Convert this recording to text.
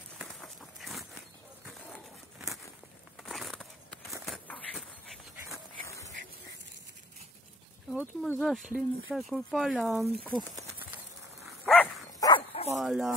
Вот мы зашли на такую полянку.